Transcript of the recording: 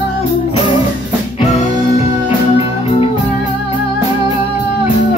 (no speech)